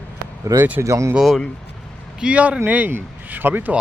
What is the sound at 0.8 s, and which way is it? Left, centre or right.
Speech, right.